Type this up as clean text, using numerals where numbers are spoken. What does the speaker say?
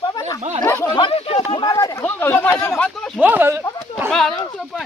મારો.